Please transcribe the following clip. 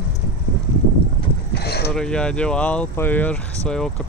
Который я одевал поверх своего.